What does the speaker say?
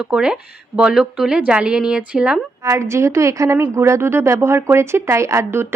করে বলক তুলে জ্বালিয়ে নিয়েছিলাম। আর যেহেতু এখানে আমি গুঁড়া দুধও ব্যবহার করেছি, তাই আর দুধটা